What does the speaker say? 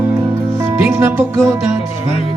Piękna pogoda trwa.